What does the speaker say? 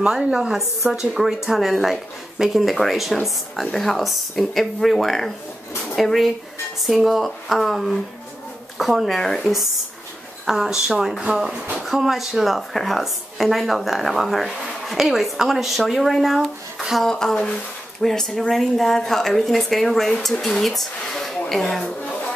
Mother-in-law has such a great talent, like making decorations at the house in everywhere. Every single corner is showing how much she loves her house, and I love that about her. Anyways, I'm gonna show you right now how we are celebrating that, how everything is getting ready to eat, and